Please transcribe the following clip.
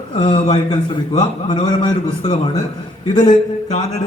വായിക്കാൻ ശ്രമിക്കുക. മനോഹരമായ ഒരു പുസ്തകമാണ്. ഇതിൽ കാൽനട.